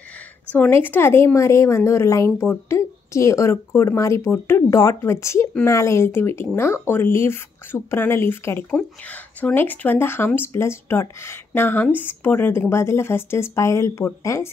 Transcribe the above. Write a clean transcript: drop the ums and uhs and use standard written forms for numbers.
So next அதே மாதிரியே வந்து ஒரு லைன் போட்டு ஒரு கோடு மாதிரி போட்டு டாட் வச்சு மேலே இழுத்து விட்டிங்கன்னா ஒரு லீஃப், சூப்பரான லீஃப் கிடைக்கும். ஸோ நெக்ஸ்ட் வந்து ஹம்ஸ் ப்ளஸ் டாட். நான் ஹம்ஸ் போடுறதுக்கு பதிலாக ஃபஸ்ட்டு ஸ்பைரல் போட்டேன்.